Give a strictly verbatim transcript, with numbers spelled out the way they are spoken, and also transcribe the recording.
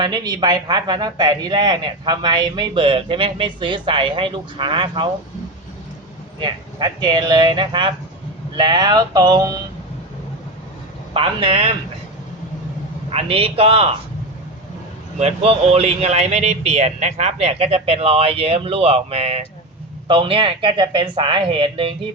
มันไม่มีใบพัดมาตั้งแต่ที่แรกเนี่ยทำไมไม่เบิกใช่ไหมไม่ซื้อใส่ให้ลูกค้าเขา เนี่ยชัดเจนเลยนะครับ แล้วตรง ปั๊มน้ำ อันนี้ก็ เหมือนพวกโอลิงอะไรไม่ได้เปลี่ยนนะครับ เนี่ยก็จะเป็นรอยเยิ้มรั่วออกมา ตรงเนี้ยก็จะเป็นสาเหตุหนึ่งที่